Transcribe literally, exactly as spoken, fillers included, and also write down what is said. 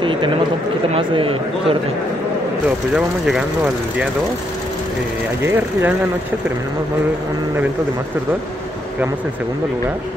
Si tenemos un poquito más de suerte. Pero pues ya vamos llegando al día dos. Eh, ayer ya en la noche terminamos un evento de Master Duel. Quedamos en segundo lugar.